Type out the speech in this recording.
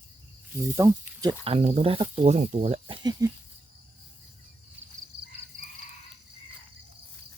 มีต้อง7 อันมันต้องได้สักตัวสองตัวแหละ